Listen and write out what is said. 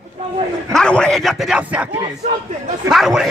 I don't want to hear nothing else after this. I don't want to.